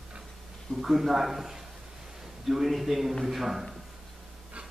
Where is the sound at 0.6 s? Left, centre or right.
Centre.